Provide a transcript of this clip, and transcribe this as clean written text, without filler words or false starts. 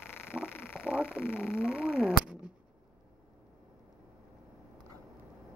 1 o'clock in the morning.